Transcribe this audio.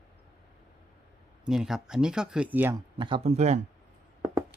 นี่นะครับ อันนี้ก็คือเอียงนะครับเพื่อนๆ